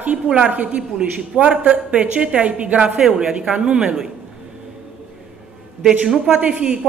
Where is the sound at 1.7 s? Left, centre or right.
Right.